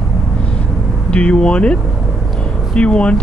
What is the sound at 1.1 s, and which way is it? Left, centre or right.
Speech, left.